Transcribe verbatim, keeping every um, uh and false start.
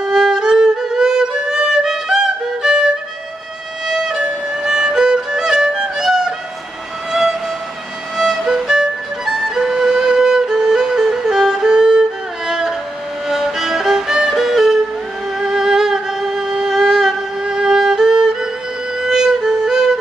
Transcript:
(no speech)